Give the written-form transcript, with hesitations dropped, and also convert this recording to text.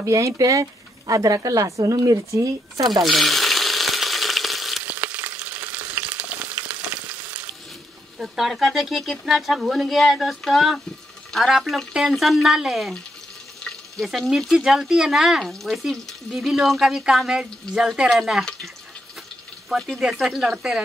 अब यहीं पे अदरक, लहसुन, मिर्ची सब डाल देंगे। तो तड़का देखिए कितना अच्छा भून गया है दोस्तों। और आप लोग टेंशन ना लें, जैसे मिर्ची जलती है ना, वैसी बीबी लोगों का भी काम है जलते रहना, पति देव से लड़ते रहना।